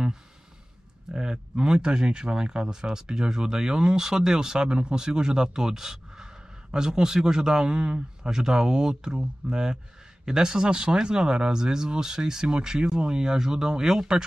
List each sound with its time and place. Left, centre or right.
1.1 s speech: centre